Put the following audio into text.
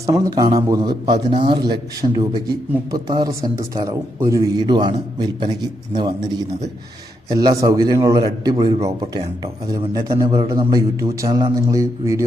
നമ്മളിന്ന് കാണാൻ പോകുന്നത് 16 ലക്ഷം രൂപയ്ക്ക് 36 സെൻറ്റ് സ്ഥലവും ഒരു വീടുമാണ് വിൽപ്പനയ്ക്ക് ഇന്ന് വന്നിരിക്കുന്നത്. എല്ലാ സൗകര്യങ്ങളുള്ള ഒരു അടിപൊളി ഒരു പ്രോപ്പർട്ടിയാണ് കേട്ടോ. അതിന് മുന്നേ തന്നെ പറയട്ടെ, നമ്മുടെ യൂട്യൂബ് ചാനലാണ് നിങ്ങൾ ഈ വീഡിയോ.